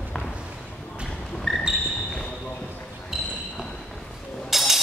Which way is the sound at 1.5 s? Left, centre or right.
Centre.